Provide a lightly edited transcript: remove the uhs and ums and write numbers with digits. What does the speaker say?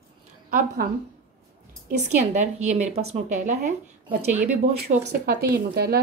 अब हम इसके अंदर, ये मेरे पास न्यूटेला है, बच्चे ये भी बहुत शौक से खाते हैं, ये न्यूटेला।